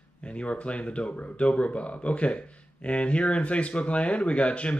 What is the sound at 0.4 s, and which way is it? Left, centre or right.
Speech, left.